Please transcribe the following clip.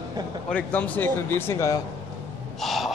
और एकदम से एक रणवीर सिंह आया।